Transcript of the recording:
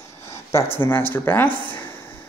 Back to the master bath.